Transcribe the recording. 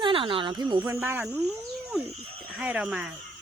นอนๆพี่หมูเพื่อนบ้านเรานู่นให้เรามา